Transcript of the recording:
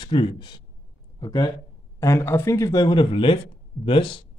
Screws. Okay, and I think if they would have left this